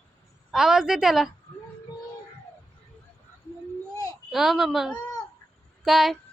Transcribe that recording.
आवाज दे त्याला. हा मम्मा, काय?